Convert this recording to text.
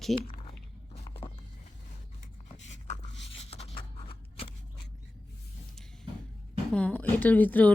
এটার ভিতরে।